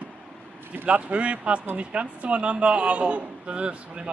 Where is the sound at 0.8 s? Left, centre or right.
Right.